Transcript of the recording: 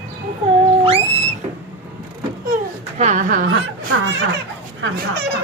हा हा हा हा हा हा हा.